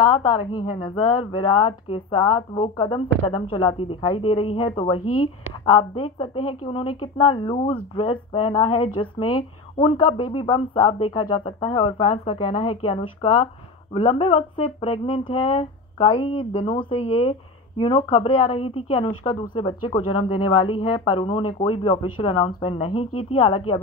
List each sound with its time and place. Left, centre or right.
0.4 s speech: centre
5.0 s speech: left
5.8 s speech: left